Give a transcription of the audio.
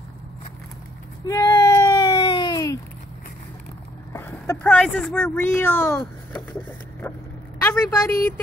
Yay! The prizes were real. Everybody,